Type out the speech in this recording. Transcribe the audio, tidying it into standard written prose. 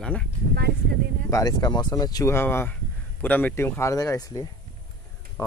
है ना, बारिश का दिन है, बारिश का मौसम है, चूहा वहाँ पूरा मिट्टी उखाड़ देगा इसलिए।